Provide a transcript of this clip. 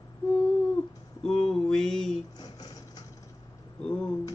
Ooh, ooh, wee. Ooh.